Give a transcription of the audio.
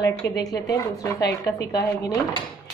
पलट के देख लेते हैं दूसरे साइड का सिका है कि नहीं।